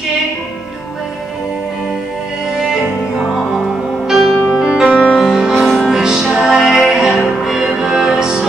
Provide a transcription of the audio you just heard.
Skate away on. I wish I had a river.